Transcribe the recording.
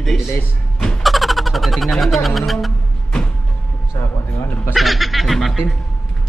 Days. So titingnan natin yung ano sa kung ano labas na San Martin.